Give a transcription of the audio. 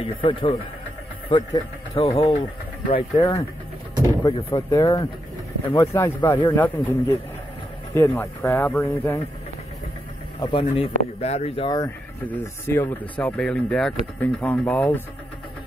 Your foot toe hole right there. You put your foot there. And what's nice about here, nothing can get hidden like crab or anything up underneath where your batteries are, because it's sealed with the self-bailing deck with the ping pong balls.